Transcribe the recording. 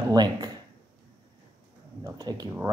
Link. And they'll take you right.